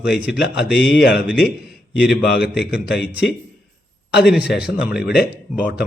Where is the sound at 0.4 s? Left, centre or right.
Left.